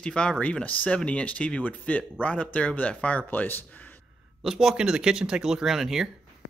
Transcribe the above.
65 or even a 70-inch TV would fit right up there over that fireplace. Let's walk into the kitchen, take a look around in here.